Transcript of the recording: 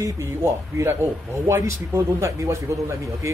Be like, oh, why these people don't like me, why people don't like me, okay?